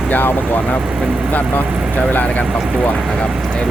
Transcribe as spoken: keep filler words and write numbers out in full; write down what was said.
ยาวมาก่อนนะครับ เป็นสั้นเนาะใช้เวลาในการปรับตัวนะครับใน